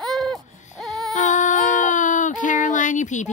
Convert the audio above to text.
Oh, Caroline, you pee-pee.